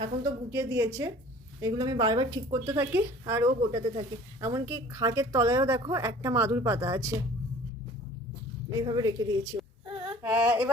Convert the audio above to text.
এখন তো গুটিয়ে দিয়েছে, এগুলো আমি বারবার ঠিক করতে থাকি আর ও গোটাতে থাকে। এমনকি খাটের তলায়ও দেখো একটা মাদুর পাতা আছে, এইভাবে রেখে দিয়েছি। হ্যাঁ, এবার।